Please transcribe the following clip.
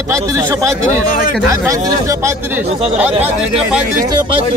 3500 35 35 35 35 35।